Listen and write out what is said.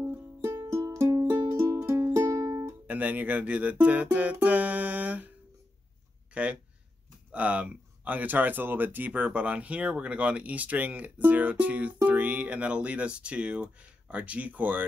And then you're going to do the da da da. Okay. On guitar, it's a little bit deeper, but on here, we're going to go on the E string, 0, 2, 3, and that'll lead us to our G chord.